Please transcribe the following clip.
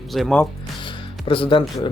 Займав президент.